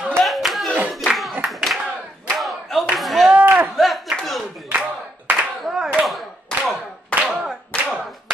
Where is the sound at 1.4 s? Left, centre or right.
Centre.